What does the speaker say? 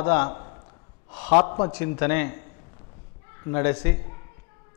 ಆತ್ಮಚಿಂತನೆ ನಡೆಸಿ.